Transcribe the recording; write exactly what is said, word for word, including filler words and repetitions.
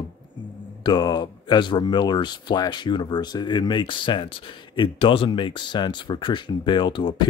the Ezra Miller's Flash universe. It, it makes sense. It doesn't make sense for Christian Bale to appear.